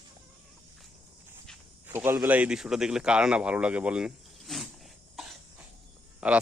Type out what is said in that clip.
সকালবেলা এই দৃশ্যটা দেখলে কার না ভালো লাগে বলেন। আর।